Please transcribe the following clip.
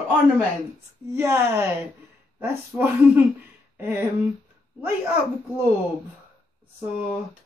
Ornaments, yeah. This one, light up globe. So.